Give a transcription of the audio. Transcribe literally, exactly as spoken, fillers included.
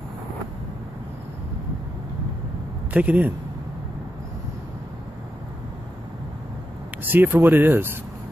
Take it in. See it for what it is.